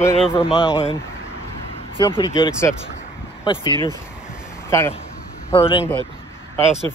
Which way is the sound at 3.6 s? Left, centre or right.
Centre.